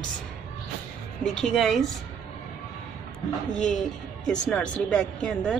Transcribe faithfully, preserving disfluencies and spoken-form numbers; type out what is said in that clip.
देखिए गाइस, ये इस नर्सरी बैग के अंदर।